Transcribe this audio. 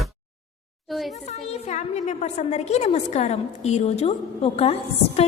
Family members అందరికీ నమస్కారం. ఈరోజు ఒక